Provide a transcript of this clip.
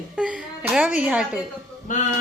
રવિ હાટુ.